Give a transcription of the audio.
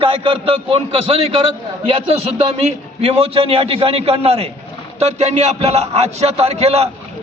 काय करतं, कोण कसं नाही करत, याचं सुद्धा मी विमोचन या ठिकाणी करणार आहे. तर त्यांनी आपल्याला आजच्या तारखेला.